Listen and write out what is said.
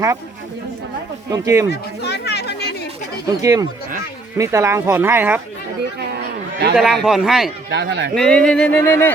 ครับ ลุงจิม ลุงจิม มีตารางผ่อนให้ครับ สวัสดีค่ะ มีตารางผ่อนให้ ดาวเท่าไหร่ นี่นี่นี่นี่นี่